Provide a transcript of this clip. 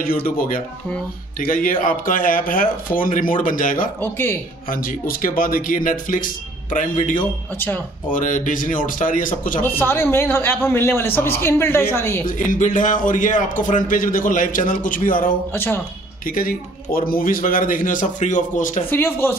YouTube हो गया, ठीक है। ये आपका ऐप है, फोन रिमोट बन जाएगा। ओके। हाँ जी। उसके बाद देखिए Netflix, prime video, अच्छा, और डिज्नी हॉटस्टार, ये सब कुछ आपको सारे मेन ऐप हम मिलने वाले, सब इसके इनबिल्ट है सारे, ये इनबिल्ट है। और ये आपको फ्रंट पेज में देखो लाइव चैनल कुछ भी आ रहा हो। अच्छा, ठीक है जी। और मूवीज वगैरह देखनी हो सब free of cost है। Free of cost.